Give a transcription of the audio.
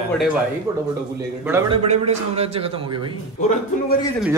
बड़े भाई, बड़े बड़े को लेकर। बड़े बड़े बड़े बड़े साम्राज्य खत्म हो गए भाई। और तू करके चली।